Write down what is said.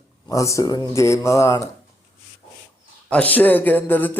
Mustering ചെയ്യുന്നതാണ്. അക്ഷയ കേന്ദ്രത്തിൽ.